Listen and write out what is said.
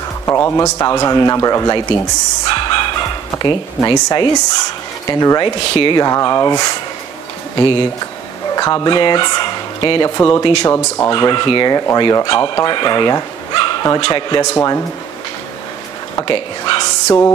Or almost 1,000 number of lightings. Okay, nice size. And right here you have a cabinet and a floating shelves over here, or your altar area. Now check this one. Okay, so